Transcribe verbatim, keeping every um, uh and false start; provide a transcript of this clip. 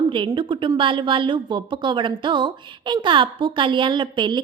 రెండు కుటుంబాల వాళ్ళు ఒప్పుకోవడంతో ఇంకా అప్పు కళ్యాణ్ల పెళ్లి.